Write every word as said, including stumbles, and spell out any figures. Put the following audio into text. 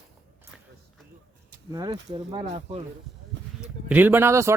નરેશ દરબાર આફળ. Reel બનાવતો.